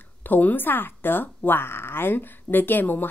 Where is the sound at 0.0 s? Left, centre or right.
Left.